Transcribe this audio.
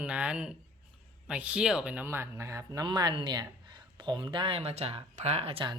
นั้น มาเคี่ยวเป็นน้ำมันนะครับ น้ำมันเนี่ย ผมได้มาจากพระอาจารย์